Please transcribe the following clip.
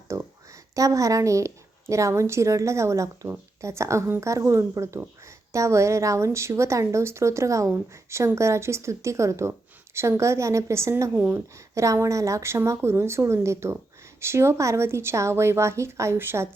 त्या भाराने रावण चिरडला जाऊ लागतो. त्याचा अहंकार गळून पडतो. त्यावर रावण शिवतांडव स्तोत्र गाऊन शंकराची स्तुती करतो. शंकर त्याने प्रसन्न होऊन रावणाला क्षमा करून सोडून देतो. शिवपार्वतीच्या वैवाहिक आयुष्यात.